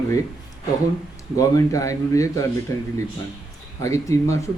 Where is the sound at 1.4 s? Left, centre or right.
Centre.